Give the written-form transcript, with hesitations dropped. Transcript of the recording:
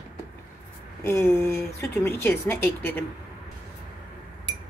Sütümün içerisine ekledim.